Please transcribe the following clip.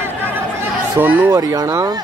Sonu Haryana.